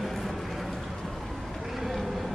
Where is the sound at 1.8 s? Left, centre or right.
Centre.